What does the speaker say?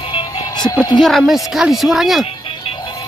Sepertinya ramai sekali suaranya.